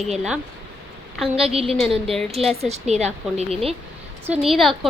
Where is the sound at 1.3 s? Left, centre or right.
Right.